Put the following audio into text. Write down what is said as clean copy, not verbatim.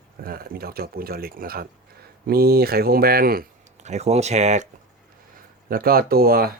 มีดอกเจาะปูนเจาะเหล็กนะครับ มีไขควงแบน ไขควงแฉก แล้วก็ตัว